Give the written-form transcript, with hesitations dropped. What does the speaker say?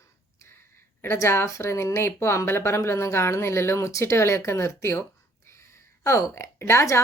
എടാ ജാഫർ, നിന്നെ ഇപ്പോൾ അമ്പലപ്പറമ്പിലൊന്നും കാണുന്നില്ലല്ലോ, മുച്ചിട്ട് കളിയൊക്കെ നിർത്തിയോ? ഓ ഡാ.